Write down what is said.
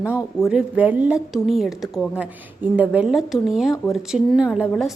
ஒரு வெள்ளை துணி எடுத்துக்கோங்க. இந்த வெள்ளை துணியை ஒரு சின்ன அளவில்.